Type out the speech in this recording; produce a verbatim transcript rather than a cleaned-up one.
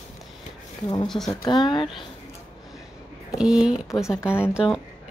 Que vamos a sacar. Y pues acá adentro.